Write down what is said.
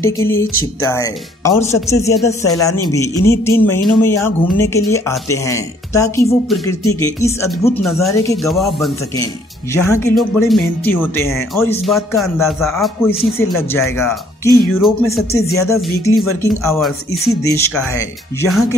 के लिए ही छिपता है और सबसे ज्यादा सैलानी भी इन्हीं 3 महीनों में यहाँ घूमने के लिए आते हैं ताकि वो प्रकृति के इस अद्भुत नज़ारे के गवाह बन सकें। यहाँ के लोग बड़े मेहनती होते हैं और इस बात का अंदाजा आपको इसी से लग जाएगा कि यूरोप में सबसे ज्यादा weekly working hours इसी देश का है। यहाँ के।